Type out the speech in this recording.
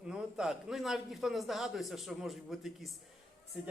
Ну так. Ну і навіть ніхто не здогадується, що можуть бути якісь сидять.